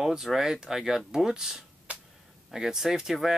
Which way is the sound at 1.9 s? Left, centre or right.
Right.